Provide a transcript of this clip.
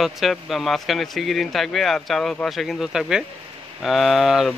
হচ্ছে মাঝখানে সিগিরিন থাকবে আর চারপাশে কিন্তু থাকবে আর।